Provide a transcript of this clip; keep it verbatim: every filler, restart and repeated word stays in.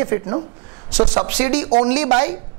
It, no? So subsidy only by.